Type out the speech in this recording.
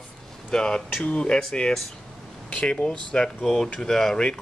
The two SAS cables that go to the RAID.